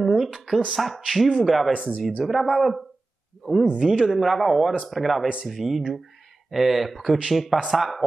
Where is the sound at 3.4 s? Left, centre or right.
Centre.